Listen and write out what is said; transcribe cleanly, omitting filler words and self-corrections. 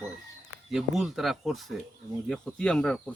যে ভুল তারা করছে এবং যে ক্ষতি আমরা করছে।